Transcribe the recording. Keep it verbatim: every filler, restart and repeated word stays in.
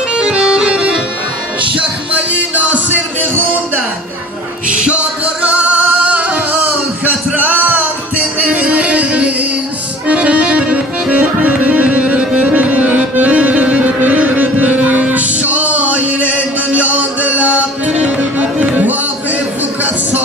Şahmali Nasir mihunda şabra xatram temiz. Şair dünya dilab.